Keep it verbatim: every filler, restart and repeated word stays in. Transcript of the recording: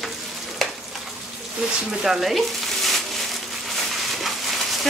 Lecimy dalej.